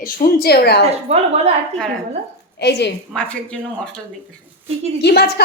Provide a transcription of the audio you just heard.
শুনছে ওরা। বলো বলো আর কি কি বলো। এই যে মাছের জন্য মশলা দিতেছে। কি কি কি মাছ?